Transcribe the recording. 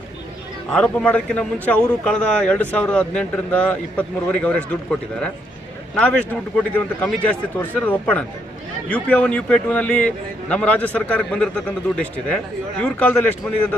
ಆರೋಪ ಮಾಡೋದಕ್ಕಿಂತ ಮುಂಚೆ ಅವರು ಕಳೆದ 2018ರಿಂದ 23ರವರೆಗೆ ಅವ್ರು ಎಷ್ಟು ದುಡ್ಡು ಕೊಟ್ಟಿದ್ದಾರೆ, ನಾವೆಷ್ಟು ದುಡ್ಡು ಕೊಟ್ಟಿದ್ದೀವಿ ಅಂತ ಕಮ್ಮಿ ಜಾಸ್ತಿ ತೋರಿಸಿದ್ರೆ ಅದು ಒಪ್ಪಣಂತೆ. UPA 1, UPA 2ನಲ್ಲಿ ನಮ್ಮ ರಾಜ್ಯ ಸರ್ಕಾರಕ್ಕೆ ಬಂದಿರತಕ್ಕಂಥ ದುಡ್ಡು ಎಷ್ಟಿದೆ, ಇವ್ರ ಕಾಲದಲ್ಲಿ ಎಷ್ಟು ಬಂದಿದೆ ಅಂತ.